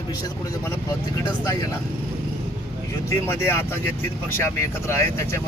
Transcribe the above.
विशेष कुठे मला तिकीटच नाही आहे ना. युतीमध्ये आता जे तीन पक्ष आम्ही एकत्र आहे त्याच्यामध्ये.